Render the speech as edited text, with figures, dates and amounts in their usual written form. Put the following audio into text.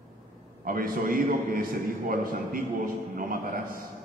Habéis oído que se dijo a los antiguos: no matarás.